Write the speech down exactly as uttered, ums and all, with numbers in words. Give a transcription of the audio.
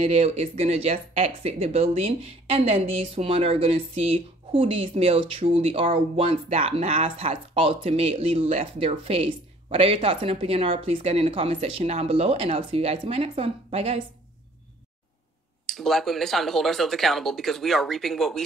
Do is gonna just exit the building, and then these women are gonna see who these males truly are once that mask has ultimately left their face. What are your thoughts and opinion are? Please get in the comment section down below, and I'll see you guys in my next one. Bye guys. Black women, it's time to hold ourselves accountable because we are reaping what we